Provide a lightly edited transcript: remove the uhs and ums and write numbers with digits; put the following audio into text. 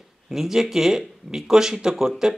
নিজেকে বিকশিত করতে।